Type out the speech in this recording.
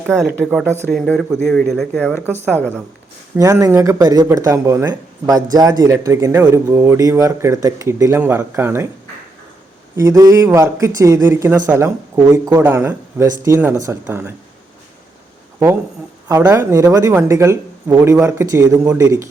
Electric auto ശ്രീന്റെ ഒരു പുതിയ വീഡിയോയിലേക്ക് ഏവർക്കും സ്വാഗതം. ഞാൻ നിങ്ങൾക്ക് പരിചയപ്പെടുത്താൻ പോകുന്നത് ബജാജ് ഇലക്ട്രിക്കിന്റെ ഒരു ബോഡി വർക്ക് എടുത്ത കിടിലം വർക്കാണ്. ഇത് ഈ വർക്ക് ചെയ്തിരിക്കുന്ന സ്ഥലം കോഴിക്കോടാണ്, വെസ്റ്റിൽ എന്ന് പറഞ്ഞ സ്ഥലത്താണ്. അപ്പോൾ അവിടെ നിരവധി വണ്ടികൾ ബോഡി വർക്ക് ചെയ്തും.